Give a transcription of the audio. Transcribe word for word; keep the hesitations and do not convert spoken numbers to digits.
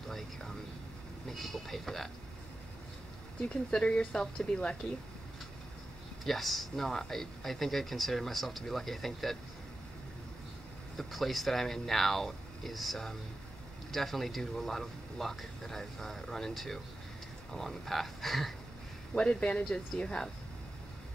Like, um, make people pay for that. Do you consider yourself to be lucky? Yes. No, I, I think I consider myself to be lucky. I think that the place that I'm in now is um, definitely due to a lot of luck that I've uh, run into along the path. What advantages do you have?